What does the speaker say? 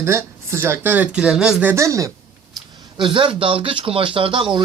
De sıcaktan etkilenmez. Neden mi? Özel dalgıç kumaşlardan.